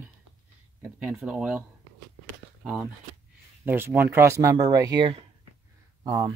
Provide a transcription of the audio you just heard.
Got the pan for the oil. There's one cross member right here.